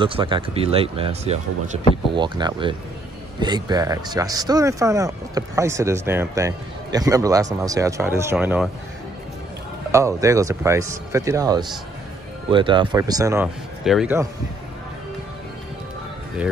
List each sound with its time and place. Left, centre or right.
0.0 s speech: centre
9.8 s speech: centre